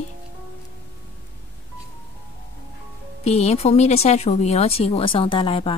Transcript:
ပြီးရင်ဖိုမီတစ်ချက်ထိုးပြီးတော့ချီကိုအဆုံးသတ်လိုက်ပါ။